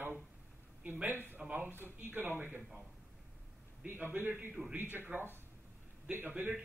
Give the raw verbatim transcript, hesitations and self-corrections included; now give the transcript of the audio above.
Out immense amounts of economic empowerment, the ability to reach across, the ability.